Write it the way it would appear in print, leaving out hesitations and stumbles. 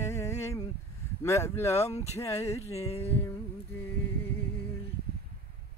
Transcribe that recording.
Mevlam kerimdir.